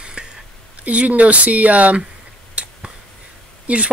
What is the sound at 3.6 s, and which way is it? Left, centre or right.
Speech, right.